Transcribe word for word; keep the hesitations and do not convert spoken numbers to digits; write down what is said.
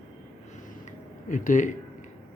এটা।